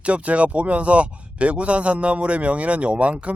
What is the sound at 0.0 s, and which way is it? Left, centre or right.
Speech, right.